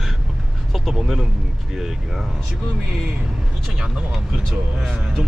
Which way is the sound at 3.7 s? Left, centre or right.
Centre.